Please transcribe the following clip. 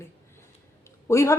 ওইভাবে।